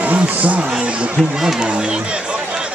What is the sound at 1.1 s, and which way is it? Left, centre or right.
Speech, centre.